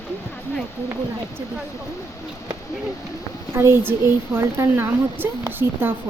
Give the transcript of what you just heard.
কি অপূর্ব লাগছে দৃশ্যটা। আর এই যে এই ফলটার নাম হচ্ছে সীতাফল।